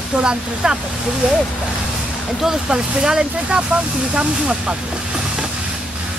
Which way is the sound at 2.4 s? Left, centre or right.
Centre.